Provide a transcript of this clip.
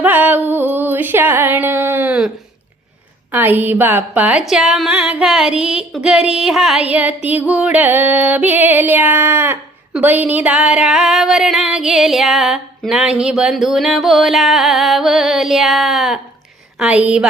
भाऊ शाण. आई बापाच्या माघारी घरी हायती गुड भेल्या, बहिणी दारावरण गेल्या नाही बंधून बोलावल्या. आई.